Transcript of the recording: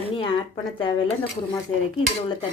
தண்ணி ஆட் பண்ண தேவையில்லை இந்த குருமா செய்கிறதுக்கு. இதில் உள்ள தண்ணி.